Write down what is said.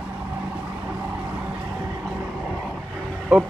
Ok.